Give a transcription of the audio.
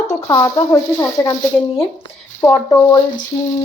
তো খাওয়াটা হয়েছে সমস্ত এখান থেকে নিয়ে পটল, ঝিঙে।